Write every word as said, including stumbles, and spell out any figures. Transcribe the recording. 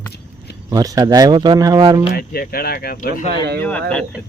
વરસાદ આવ્યો તો ને સવારમાં? કડાકા.